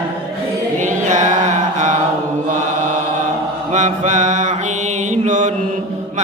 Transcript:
Ya Allah mafa'ilun.